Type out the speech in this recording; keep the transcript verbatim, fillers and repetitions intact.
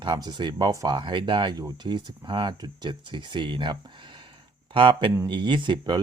Time C C เบ้าฝาให้ได้อยู่ที่ สิบห้าจุดเจ็ด ซีซี นะครับ ถ้าเป็น อี ยี่สิบ แล้ว